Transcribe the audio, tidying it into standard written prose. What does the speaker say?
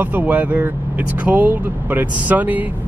The weather. It's cold, but it's sunny.